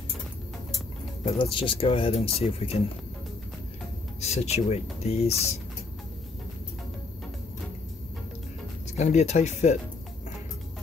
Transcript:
But let's just go ahead and see if we can situate these. It's going to be a tight fit.